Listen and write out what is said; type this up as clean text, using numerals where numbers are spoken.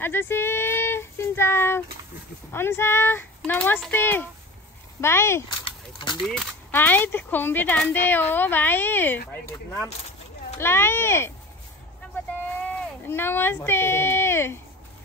아저씨, xin chào. Anusa, नमस्ते। भाइ। High खोम्बिट हान्दै हो भाइ। लाई नमस्ते।